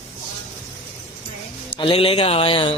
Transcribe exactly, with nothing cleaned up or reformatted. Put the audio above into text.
อันเล็กๆอะอะไรอ่ะ